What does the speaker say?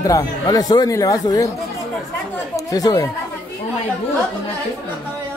No le sube ni le va a subir. Sí sube.